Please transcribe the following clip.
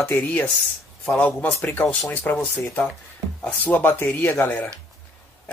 Baterias, falar algumas precauções para você, tá? A sua bateria, galera,